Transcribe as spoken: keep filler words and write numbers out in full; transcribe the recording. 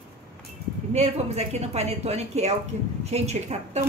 Primeiro vamos aqui no panetone, que é o que... Gente, ele tá tão